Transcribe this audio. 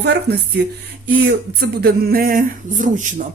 Поверхності, і це буде незручно.